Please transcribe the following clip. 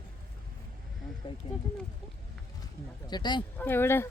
ചേട്ടേ. എവിടെ?